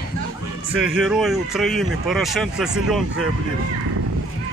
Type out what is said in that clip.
Це герой України, Порошенко зеленкою облив.